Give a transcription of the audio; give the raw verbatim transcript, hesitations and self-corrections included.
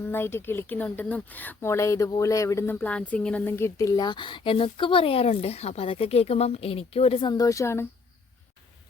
നന്നായിട്ട് കിളിക്കുന്നുണ്ടെന്നും മോളെ ഇതുപോലെ എവിടുന്നും പ്ലാന്റ്സ് ഇങ്ങനൊന്നും കിട്ടില്ല എന്നൊക്കെ പറയാറുണ്ട്. അപ്പോൾ അതൊക്കെ കേൾക്കുമ്പം എനിക്കും ഒരു സന്തോഷമാണ്.